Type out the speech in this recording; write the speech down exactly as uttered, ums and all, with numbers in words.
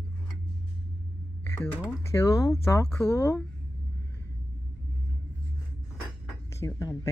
Cool, cool. It's all cool. Cute little